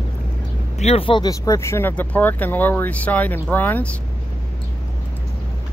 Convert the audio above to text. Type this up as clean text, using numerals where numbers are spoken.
Beautiful description of the park and the Lower East Side in bronze.